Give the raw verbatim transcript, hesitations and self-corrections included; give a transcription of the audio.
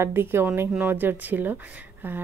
দিকে অনেক নজর ছিল। আর।